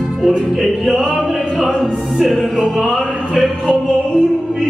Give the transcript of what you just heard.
Porque ya me cansé de rogarte como un